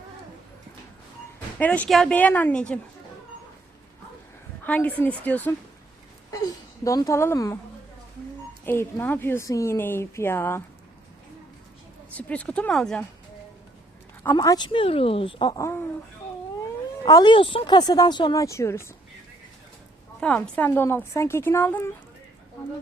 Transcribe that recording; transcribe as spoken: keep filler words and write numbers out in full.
Meroş gel beğen anneciğim. Hangisini istiyorsun? Donut alalım mı? Eyüp ne yapıyorsun yine Eyüp ya? Sürpriz kutu mu alacaksın? Ama açmıyoruz. Aa. Alıyorsun, kasadan sonra açıyoruz. Tamam, sen de onu al. Sen kekini aldın mı?